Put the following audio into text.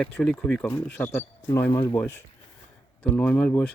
Actually খুবই কম, 7, 8, 9 মাস বয়স। তো 9 মাস বয়স।